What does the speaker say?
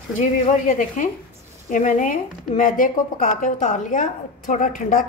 जी viewer, ये देखें, ये मैंने मैदे को पका के उतार लिया, थोड़ा ठंडा।